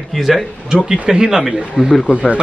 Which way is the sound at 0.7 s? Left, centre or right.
Centre.